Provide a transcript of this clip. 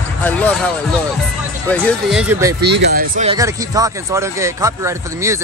I love how it looks. But here's the engine bay for you guys. So I gotta keep talking so I don't get copyrighted for the music.